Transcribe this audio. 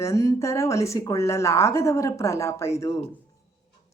ನಿರಂತರ ಒಲಿಸಿಕೊಳ್ಳಲಾಗದವರ ಪ್ರಲಾಪ ಇದು.